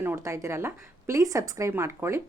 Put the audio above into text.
ನೋಡ್ತಾ ಇದ್ದೀರಲ್ಲ, please subscribe ಮಾಡ್ಕೊಳ್ಳಿ.